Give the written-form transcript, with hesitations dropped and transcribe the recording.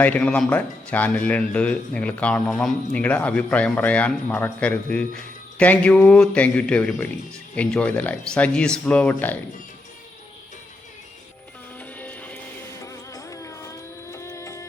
ഐറ്റങ്ങൾ നമ്മുടെ ചാനലിലുണ്ട്. നിങ്ങൾ കാണണം. നിങ്ങളുടെ അഭിപ്രായം പറയാൻ മറക്കരുത്. Thank you, thank you to everybody. Enjoy the life. Saji's flower tile.